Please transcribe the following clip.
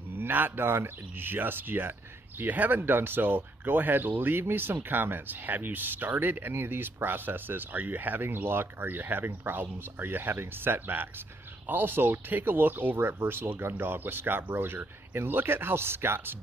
Not done just yet. If you haven't done so, go ahead, leave me some comments. Have you started any of these processes? Are you having luck? Are you having problems? Are you having setbacks? Also, take a look over at Versatile Gundog with Scott Brozier and look at how Scott's